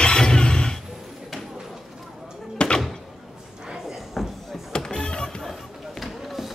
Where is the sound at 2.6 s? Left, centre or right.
Left.